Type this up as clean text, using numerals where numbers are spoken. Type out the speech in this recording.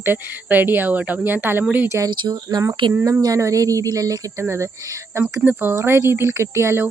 റെഡിയാവും കേട്ടോ. ഞാൻ തലമുടി വിചാരിച്ചു നമുക്കെന്നും ഞാൻ ഒരേ രീതിയിലല്ലേ കെട്ടുന്നത്, നമുക്കിന്ന് വേറെ രീതിയിൽ കെട്ടിയാലോ.